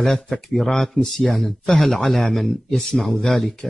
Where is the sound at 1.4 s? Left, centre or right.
Centre.